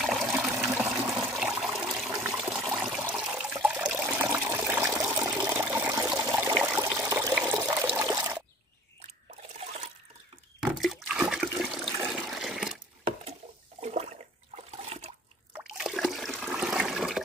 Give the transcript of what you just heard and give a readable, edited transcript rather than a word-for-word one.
(no speech)